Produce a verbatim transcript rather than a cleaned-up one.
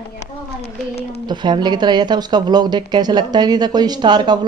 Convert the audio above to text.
तो फैमिली की तरह यह था, उसका व्लॉग देख कैसे लगता है, नहीं था कोई स्टार का व्लॉग।